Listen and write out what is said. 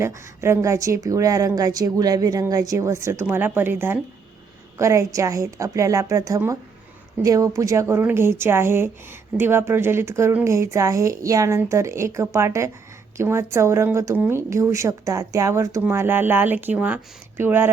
रंगाचे, पिवळ्या रंगाचे, गुलाबी रंगाचे वस्त्र तुम्हाला परिधान करायचे आहेत. आपल्याला प्रथम देवपूजा करून घ्यायची आहे, दिवा प्रज्वलित करून घ्यायचा आहे. यानंतर एक पाट किंवा चौरंग तुम्ही घेऊ शकता, त्यावर तुम्हाला लाल किंवा पिवळा.